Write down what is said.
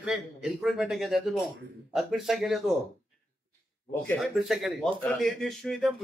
Encroachment ಆಗಿದೆ, ಅದನ್ನು ಅದ್ ಬಿಡ್ಸಕ್ ಹೇಳಿ, ಅದು. ಓಕೆ. ಅದ್ ಬಿಡ್ಸಕ್ ಹೇಳಿ. ವಕ್ಫಲ್ಲಿ ಏನ್ ಇಶ್ಯೂ ಇದೆ?